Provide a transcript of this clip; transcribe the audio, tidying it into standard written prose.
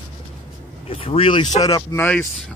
It's really set up nice.